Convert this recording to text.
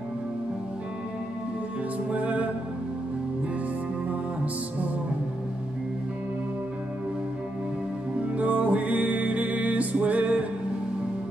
It is well with my soul. No, it is well.